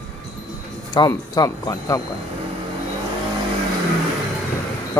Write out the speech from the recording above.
ซ่อม ซ่อมก่อน ซ่อมก่อน